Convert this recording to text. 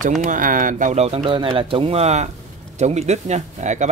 Chống đầu tăng đơn này là chống bị đứt nhá. Đấy, các